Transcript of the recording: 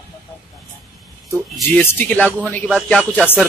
तो जीएसटी के लागू होने के बाद क्या कुछ असर?